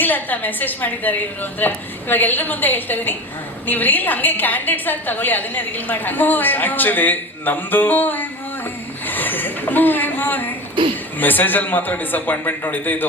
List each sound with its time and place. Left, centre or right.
0.0 s a woman's voice: left
9.0 s a sound: left
11.2 s a woman's voice: left